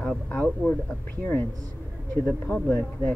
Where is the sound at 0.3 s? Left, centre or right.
Centre.